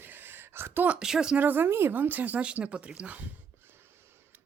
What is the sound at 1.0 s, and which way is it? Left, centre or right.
Speech, centre.